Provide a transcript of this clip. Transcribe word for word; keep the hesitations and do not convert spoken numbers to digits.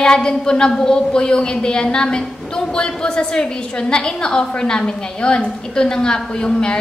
Kaya din po nabuo po yung ideya namin tungkol po sa serbisyo na ino-offer namin ngayon. Ito na nga po yung